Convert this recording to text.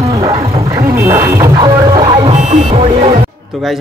तो गाइस।